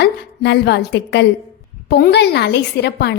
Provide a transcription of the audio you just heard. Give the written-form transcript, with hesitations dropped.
நல்வாழ்த்துக்கள். பொங்கல் நாளை சிறப்பான.